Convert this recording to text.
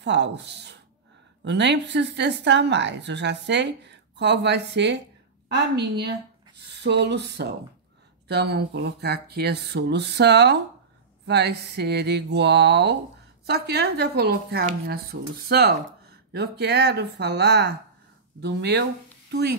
Falso. Eu nem preciso testar mais, eu já sei qual vai ser a minha solução. Então, vamos colocar aqui a solução, vai ser igual. Só que antes de eu colocar a minha solução, eu quero falar do meu Twitter.